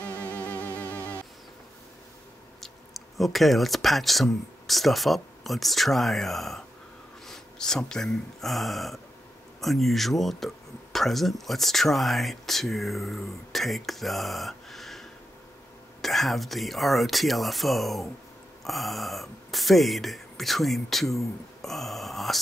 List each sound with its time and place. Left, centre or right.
0.2 s music: centre
2.6 s speech: centre